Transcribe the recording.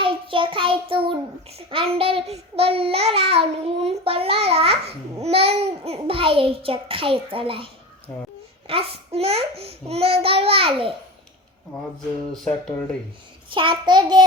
खायचं खायचं अंडर पडलं ना, ऊन पडलं ना, मग बाहेरचं खायचं नाही. असं मग मंगळवार. आज सॅटरडे. सॅटरडे.